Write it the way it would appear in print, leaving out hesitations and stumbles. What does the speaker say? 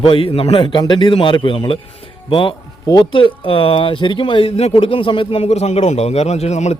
അപ്പോൾ ഈ നമ്മുടെ കണ്ടന്റ് ചെയ്ത് മാറിപ്പോയി നമ്മൾ. അപ്പോൾ പോത്ത് ശരിക്കും ഇതിനെ കൊടുക്കുന്ന സമയത്ത് നമുക്കൊരു സങ്കടം ഉണ്ടാകും. കാരണം വെച്ച് കഴിഞ്ഞാൽ നമ്മൾ